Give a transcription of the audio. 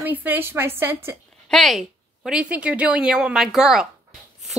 Let me finish my sentence. Hey, what do you think you're doing here with my girl?